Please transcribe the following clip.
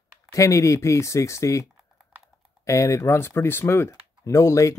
1080p 60, and it runs pretty smooth. No latency.